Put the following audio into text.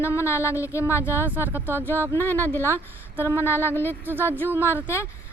म्हणायला लागली की माझ्यासारखा तो जवाब नाही ना दिला तर म्हणायला लागली तुझा जीव मारते.